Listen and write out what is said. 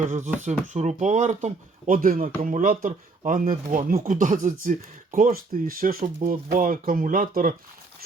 З цим шуруповертом один акумулятор, а не два. Ну куди за ці кошти? І ще щоб було два акумулятора.